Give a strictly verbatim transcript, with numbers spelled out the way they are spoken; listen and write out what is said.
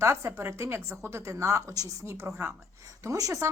Перед тим, як заходити на очисні програми. Тому що саме